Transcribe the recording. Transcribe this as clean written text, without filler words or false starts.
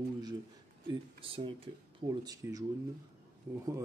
Rouge et 5 pour le ticket jaune.